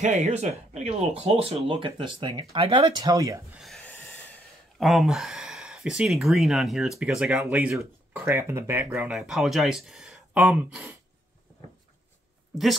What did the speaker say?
Okay, I'm gonna get a little closer look at this thing. I gotta tell you, if you see any green on here, it's because I got laser crap in the background. I apologize. This